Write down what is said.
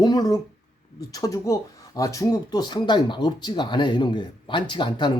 몸으로 쳐주고, 중국도 상당히 없지가 않아요. 이런 게 많지가 않다는.